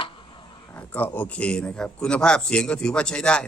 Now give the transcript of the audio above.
ก็โอเคนะครับ คุณภาพเสียงก็ถือว่าใช้ได้